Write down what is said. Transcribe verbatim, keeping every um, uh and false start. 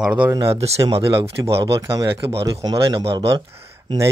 Бародар, ина ду се модела гуфти, бародар, камера ки барои хонара. Ина, бародар.